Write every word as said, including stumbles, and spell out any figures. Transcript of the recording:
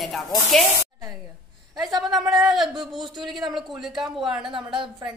Okay, അപ്പൊ നമ്മുടെ boost കുലുക്കി നമ്മൾ കുലുക്കാൻ പോവാണ്. നമ്മുടെ ഫ്രണ്ട്.